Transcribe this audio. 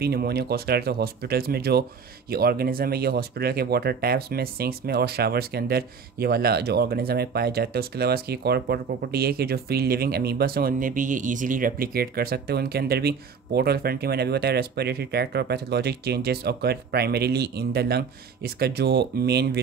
भी pneumonia cause करा। तो हॉस्पिटल्स में जो ये ऑर्गेनिज्म है ये हॉस्पिटल के वाटर टैप्स में, सिंक्स में और शावर्स के अंदर ये वाला जो ऑर्गेनिज्म है पाया जाता है। उसके अलावा इसकी एक और प्रॉपर्टी है कि जो फ्री लिविंग अमीबास हैं उनमें भी ये ईजिली रेप्लिकेट कर सकते हैं, उनके अंदर भी। Port of entry मैंने अभी बताया रेस्पिरेटरी ट्रैक्ट और pathologic changes occur primarily in the lung. इसका जो मेन